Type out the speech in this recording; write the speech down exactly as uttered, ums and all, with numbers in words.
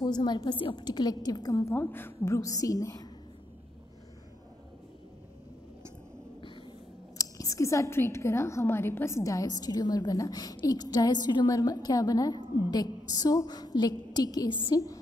Suppose हमारे पास optical active compound ब्रूसिन है, इसके साथ ट्रीट करा, हमारे पास डायस्टीरियोमर बना। एक डायस्टीरियोमर क्या बना, डेक्सोलेक्टिक एसिड।